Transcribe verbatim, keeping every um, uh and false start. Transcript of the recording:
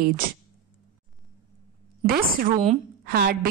This room had